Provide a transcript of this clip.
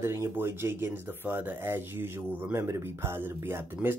Than your boy Jay Gittens the father, as usual. Remember to be positive, be optimistic.